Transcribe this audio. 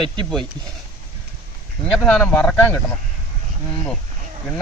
തെറ്റിപ്പോയി. ഇങ്ങനത്തെ സാധനം വറക്കാൻ കിട്ടണം.